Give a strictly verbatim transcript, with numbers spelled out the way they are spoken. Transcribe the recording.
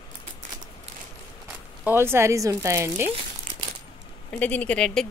All saris ఉంటాయండి. అంటే దీనికి రెడ్.